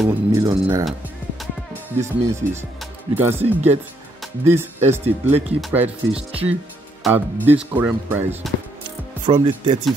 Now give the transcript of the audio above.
Million naira. This means is you can still get this estate, Lekki Pride Phase 3, at this current price from the